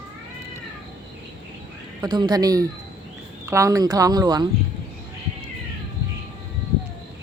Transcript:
ปทุมธานี คลองหนึ่งคลองหลวง